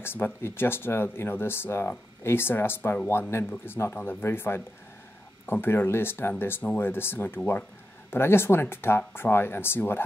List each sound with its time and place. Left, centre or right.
0.0 s speech: left